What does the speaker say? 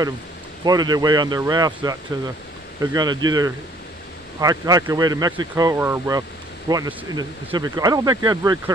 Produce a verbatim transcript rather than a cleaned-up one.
Have floated their way on their rafts out to the, they're going to either hike, hike their way to Mexico or uh, go out in the, in the Pacific. I don't think they had very clear.